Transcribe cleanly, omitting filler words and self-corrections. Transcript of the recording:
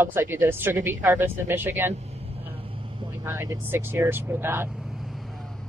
I do the sugar beet harvest in Michigan. Going on, I did 6 years for that.